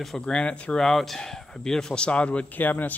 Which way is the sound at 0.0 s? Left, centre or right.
Centre.